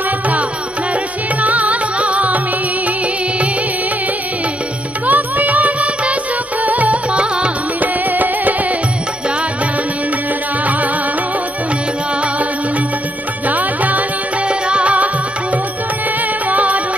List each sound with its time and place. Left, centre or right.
1.4 s music: right
5.0 s music: right
7.2 s music: right
7.8 s music: right
10.6 s music: right
13.5 s music: right
14.5 s music: right
16.4 s music: right